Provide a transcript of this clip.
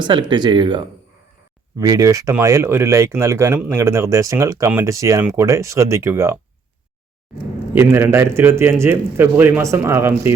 Select ചെയ്യുക. Video ഇഷ്ടമായാൽ ഒരു ലൈക്ക് നൽകാനും നിങ്ങളുടെ നിർദ്ദേശങ്ങൾ കമൻറ്റ് ചെയ്യാനും കൂടെ ശ്രദ്ധിക്കുക. ഇന്ന് 2025 ഫെബ്രുവരി മാസം 6-ാം തീയതി.